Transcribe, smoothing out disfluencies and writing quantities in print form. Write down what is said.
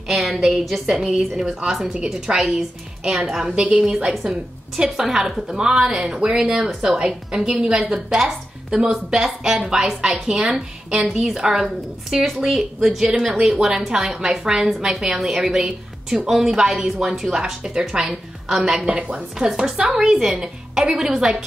And they just sent me these, and it was awesome to get to try these. And they gave me like some tips on how to put them on and wearing them. So I'm giving you guys the most best advice I can. And these are seriously, legitimately what I'm telling my friends, my family, everybody to only buy these 1-2 lash if they're trying magnetic ones. Because for some reason, everybody was like,